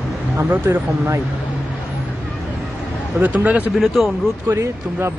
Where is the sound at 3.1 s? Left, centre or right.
Right.